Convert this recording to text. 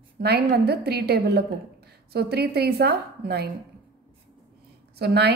9 வந்து 3 டேபிளில் போகும். So 3 3s are 9. So 9.